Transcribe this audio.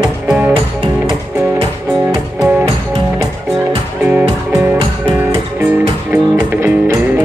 (no speech)